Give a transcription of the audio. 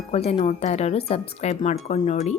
ಮಾಡ್ಕೊಳ್ದೆ ನೋಡ್ತಾ ಇರೋರು ಸಬ್ಸ್ಕ್ರೈಬ್ ಮಾಡ್ಕೊಂಡು ನೋಡಿ.